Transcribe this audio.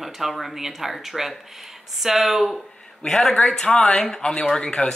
Hotel room the entire trip. So we had a great time on the Oregon coast.